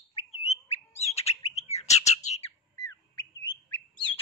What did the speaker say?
(no speech)